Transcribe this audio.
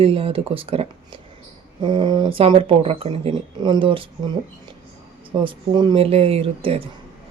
ಇಲ್ಲ, ಅದಕ್ಕೋಸ್ಕರ ಸಾಂಬಾರು ಪೌಡ್ರ್ ಹಾಕ್ಕೊಂಡಿದ್ದೀನಿ 1.5 spoon. So spoon ಮೇಲೆ ಇರುತ್ತೆ ಅದು.